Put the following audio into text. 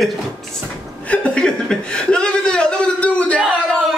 Look at the dude with the hat on.